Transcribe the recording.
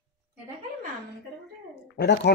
ଏଟା ଖାଲି ମା ମାନଙ୍କର ଗୋଟେ। ଏଟା।